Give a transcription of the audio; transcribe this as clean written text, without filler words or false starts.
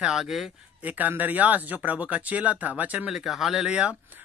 आगे एक अंद्रियास जो प्रभु का चेला था, वचन में लिखा, हालेलुया।